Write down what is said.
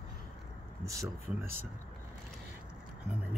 The silt from this side. And underneath.